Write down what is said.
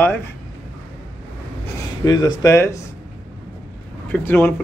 Here's the stairs. 15 1.